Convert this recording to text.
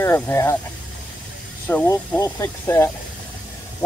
Of that. So we'll fix that.